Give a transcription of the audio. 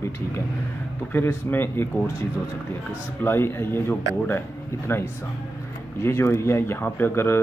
भी ठीक है। तो फिर इसमें एक और चीज़ हो सकती है कि सप्लाई, ये जो बोर्ड है इतना हिस्सा, ये जो एरिया है यहाँ पे अगर